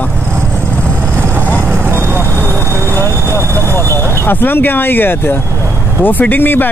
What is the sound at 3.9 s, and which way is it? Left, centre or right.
Speech, left.